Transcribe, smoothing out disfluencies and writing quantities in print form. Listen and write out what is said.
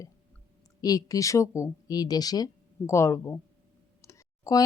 এই কৃষকও এই দেশের গর্ব।